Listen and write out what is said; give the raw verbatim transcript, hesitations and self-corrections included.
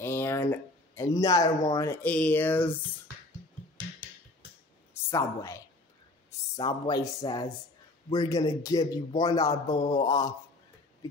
And another one is Subway. Subway says, we're gonna give you one dollar off.